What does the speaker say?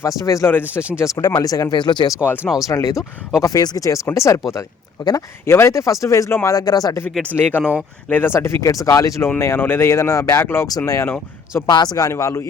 First ఫేజ్లో registration చేసుకుంటే మళ్ళీ సెకండ్ ఫేజ్లో చేసుకోవాల్సిన అవసరం లేదు, ఒక ఫేజ్కి చేసుకుంటే సరిపోతుంది. ఓకేనా? ఎవరైతే ఫస్ట్ ఫేజ్లో మా దగ్గర సర్టిఫికేట్స్ లేకనో, లేదా సర్టిఫికేట్స్ కాలేజ్లో ఉన్నాయనో, లేదా ఏదైనా బ్యాక్లాగ్స్ ఉన్నాయనో, సో పాస్ కాని వాళ్ళు.